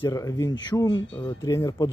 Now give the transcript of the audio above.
Винчун, тренер по